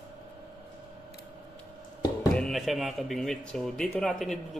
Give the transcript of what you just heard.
So, yan na siya mga kabingwit. So dito natin.